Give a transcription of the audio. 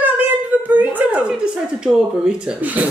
On the end of a burrito. Why did you decide to draw a burrito?